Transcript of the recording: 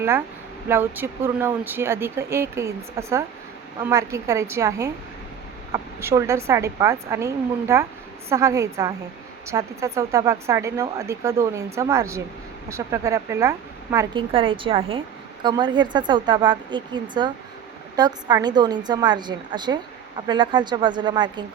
ब्लाऊजची पूर्ण उंची अधिक 1 इंच असं मार्किंग करायची आहे. शोल्डर 5.5 आणि मुंढा 6 घ्यायचा आहे. छातीचा चौथा भाग 9.5 अधिक 2 इंच मार्जिन अशा प्रकारे आपल्याला मार्किंग करायची आहे. कमरघेरचा चौथा भाग 1 इंच टक्स आणि 2 इंच मार्जिन असे आपल्याला खालच्या बाजूला मार्किंग.